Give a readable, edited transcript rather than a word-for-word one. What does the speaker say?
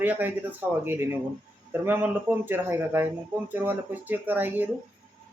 एका एकीतच हवा गेली निघून. तर मी म्हणलं पंक्चर आहे का काय? मग पंक्चरवाल्या पैसे चेक करायला गेलो.